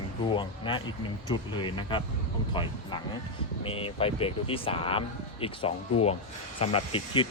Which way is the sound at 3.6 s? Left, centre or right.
Centre.